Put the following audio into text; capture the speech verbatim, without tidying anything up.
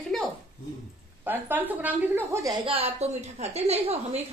लिख लो, पाँच पाँच सौ ग्राम लिख लो, हो जाएगा। आप तो मीठा खाते नहीं हो, हम ही।